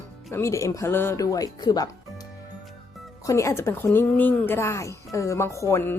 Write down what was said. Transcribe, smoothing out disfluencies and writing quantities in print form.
แล้วมี The Emperor ด้วย คือแบบ คนนี้อาจจะเป็นคนนิ่ง ๆ ก็ได้ เออ บางคน